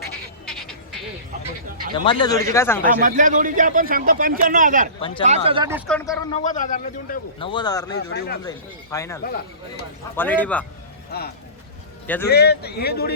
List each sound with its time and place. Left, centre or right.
0.4 s frog: centre
1.9 s a man's voice: centre
2.8 s speech: right
4.9 s a man's voice: centre
5.2 s speech: centre
5.9 s speech: centre
6.5 s a man's voice: left
7.9 s a man's voice: left
8.4 s a man's voice: centre
12.0 s speech: centre
12.3 s a man's voice: left